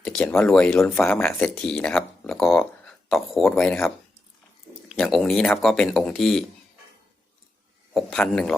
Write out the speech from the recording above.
จะเขียนว่ารวยล้นฟ้ามหาเศรษฐีนะครับ แล้วก็ต่อโค้ดไว้นะครับ อย่างองค์นี้นะครับก็เป็นองค์ที่